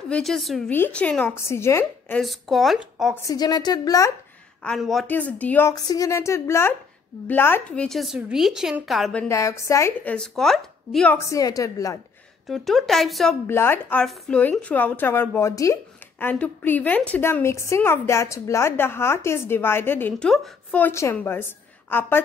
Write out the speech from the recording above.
Which is rich in oxygen is called oxygenated blood. And what is deoxygenated blood? Blood which is rich in carbon dioxide is called deoxygenated blood. So two types of blood are flowing throughout our body, and to prevent the mixing of that blood, the heart is divided into four chambers. Upper